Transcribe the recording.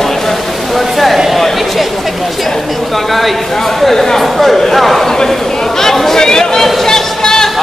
Richard, take a chill pill. Manchester!